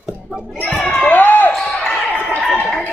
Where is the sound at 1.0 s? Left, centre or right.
Left.